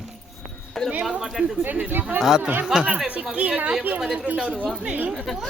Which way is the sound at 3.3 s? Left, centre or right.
Right.